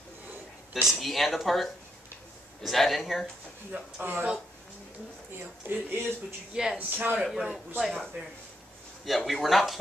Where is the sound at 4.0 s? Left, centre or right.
Right.